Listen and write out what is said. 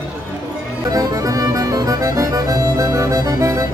(no speech)